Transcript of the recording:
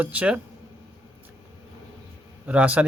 হচ্ছে রাসায়নিক।